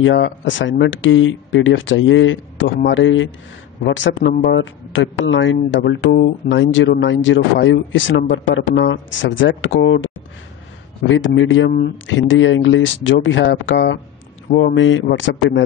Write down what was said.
या असाइनमेंट की PDF चाहिए तो हमारे व्हाट्सएप नंबर 9992290905 इस नंबर पर अपना subject code with medium Hindi या इंग्लिश जो भी है आपका, वो हमें व्हाट्सएप पे।